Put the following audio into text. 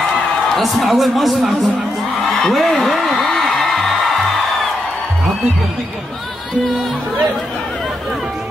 اسمع وين ما أسمعكم وين؟ عطني.